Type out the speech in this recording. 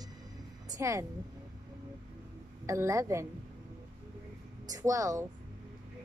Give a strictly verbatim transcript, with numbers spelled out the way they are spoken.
Ten, eleven, twelve.